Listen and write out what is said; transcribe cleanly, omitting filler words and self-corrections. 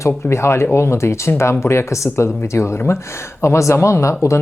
Toplu bir hali olmadığı için ben buraya kısıtladım videolarımı. Ama zamanla odanın